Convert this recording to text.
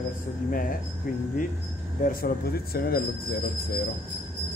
Verso di me, quindi verso la posizione dello 0, 0.